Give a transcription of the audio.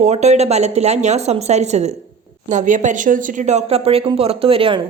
ഫോട്ടോയുടെ ബലത്തിലാണ് ഞാൻ സംസാരിച്ചത്. നവ്യ പരിശോധിച്ചിട്ട് ഡോക്ടർ അപ്പോഴേക്കും പുറത്തു വരികയാണ്.